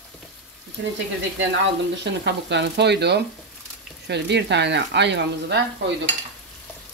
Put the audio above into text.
İçinin çekirdeklerini aldım. Dışını kabuklarını soydum. Şöyle bir tane ayvamızı da koyduk.